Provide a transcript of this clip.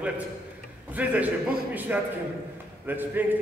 Lecz brzydzę się, Bóg mi świadkiem, lecz pięknie.